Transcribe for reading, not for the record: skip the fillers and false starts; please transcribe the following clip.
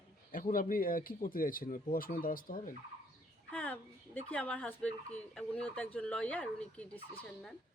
এখন আপনি কি করতে চাইছেন? প্রশাসনের দ্বারস্থ হবেন? হ্যাঁ, দেখি আমার হাজব্যান্ড কি, উনিও তো একজন লয়ার, উনি কি ডিসিশন নেন।